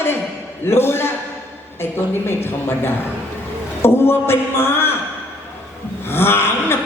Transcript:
เลยรู้แล้ว ไอ้ตัวนี้ไม่ธรรมดา ตัวเป็นม้า หางน่ะ